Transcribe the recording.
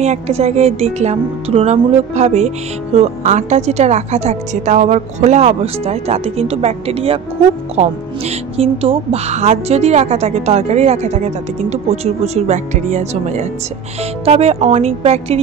একটা জায়গায় দেখলাম তুলনামূলকভাবে আটা যেটা রাখা থাকছে তাও আবার খোলা অবস্থায়, তাতে কিন্তু ব্যাকটেরিয়া খুব কম। কিন্তু ভাত যদি রাখা থাকে, তরকারি রাখা থাকে, তাতে কিন্তু প্রচুর প্রচুর ব্যাকটেরিয়া জমে যাচ্ছে। তবে অনেক ব্যাকটেরিয়া।